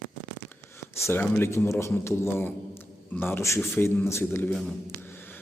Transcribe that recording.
അസ്സലാമു അലൈക്കും വറഹ്മത്തുള്ളാഹി. ദാറുഷിഫയിൽ നിന്ന് സീതൽവിയാണ്.